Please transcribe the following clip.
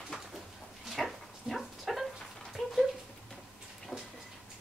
There you go. No, sådan. Pink blue.